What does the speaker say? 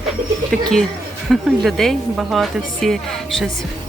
Такі людей багато, всі щось.